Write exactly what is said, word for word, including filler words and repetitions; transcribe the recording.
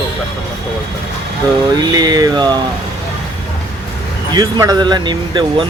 Customer ತೊಗೊಳ್ತಾರೆ. So ಇಲ್ಲಿ use ಮಾಡೋದೆಲ್ಲ ನಿಮ್ಮದೇ ಓನ್.